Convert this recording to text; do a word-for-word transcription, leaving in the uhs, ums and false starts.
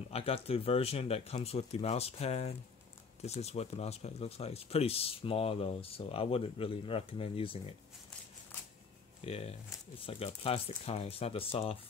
I got the version that comes with the mouse pad. This is what the mouse pad looks like. It's pretty small though, so I wouldn't really recommend using it. Yeah, it's like a plastic kind. It's not the soft.